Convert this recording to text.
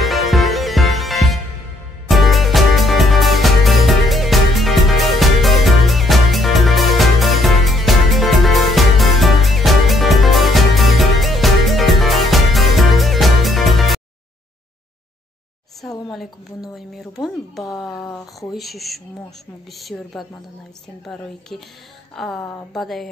Салом алейкум, бонувони меҳрубон. Ба хоҳиши шумо, шумо бисёр бад мада нависен, барое ки баъдаи.